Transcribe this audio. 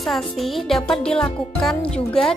Dapat dilakukan juga.